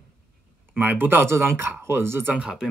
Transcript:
买不到这张卡，或者是这张卡被。